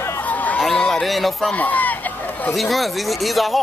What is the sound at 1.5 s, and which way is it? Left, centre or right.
Speech, left.